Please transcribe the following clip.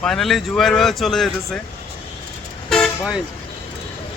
Finally Jubair ভাই চলে যেতেছে। ভাই।